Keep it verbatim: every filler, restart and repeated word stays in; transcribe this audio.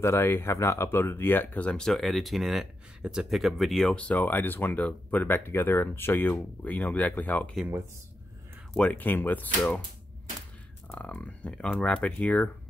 That I have not uploaded yet because I'm still editing in it. It's a pickup video, so I just wanted to put it back together and show you, you know, exactly how it came with, what it came with. So um, unwrap it here.